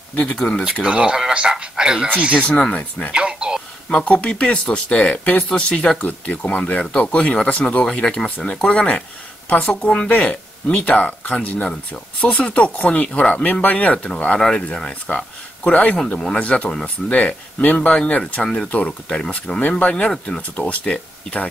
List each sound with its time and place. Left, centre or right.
0.2 s speech: centre
0.8 s speech: centre
2.4 s speech: left
3.1 s a sound: centre
4.0 s speech: left
6.0 s speech: left
6.8 s speech: centre
11.0 s speech: left; by 19.6 s centre
19.8 s speech: left